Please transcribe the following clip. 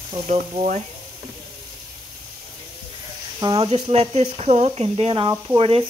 Oh, boy. I'll just let this cook and then I'll pour this